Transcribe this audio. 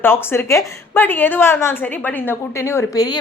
Tax இருக்குது. But எதுவாக இருந்தாலும் சரி, பட் இந்த கூட்டணி ஒரு பெரிய